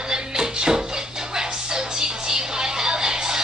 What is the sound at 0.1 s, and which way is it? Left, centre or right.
Music, right.